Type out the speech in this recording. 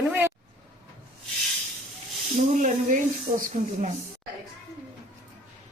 నువ్వులను వేయించి పోసుకుంటున్నాను.